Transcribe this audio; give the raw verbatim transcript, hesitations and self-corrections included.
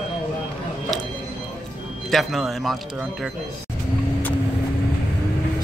Definitely Monster Hunter.